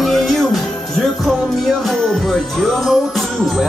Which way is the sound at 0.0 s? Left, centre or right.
Centre.